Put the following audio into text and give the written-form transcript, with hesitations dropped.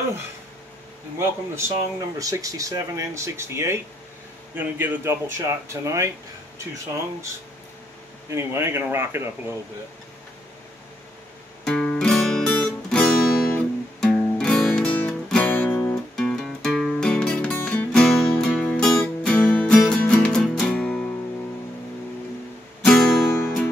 And welcome to song number 67 and 68. I'm going to get a double shot tonight, two songs. Anyway, I'm going to rock it up a little bit.